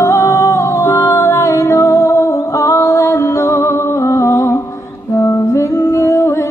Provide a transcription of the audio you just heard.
All I know, loving you.